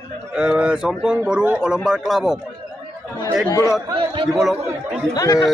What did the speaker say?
Somkong Boro Olombar Club-ok 1 goalot.